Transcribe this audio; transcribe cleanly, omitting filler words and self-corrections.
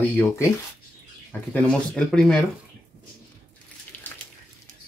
¿Ok? Aquí tenemos el primero.